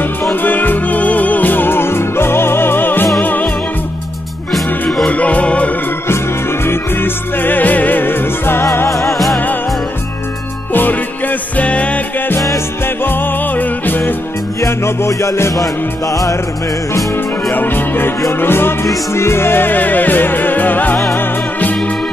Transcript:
Todo el mundo mi dolor y mi tristeza, porque sé que de este golpe ya no voy a levantarme, y aunque yo no lo quisiera.